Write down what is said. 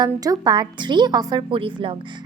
To part 3 of our Puri vlog.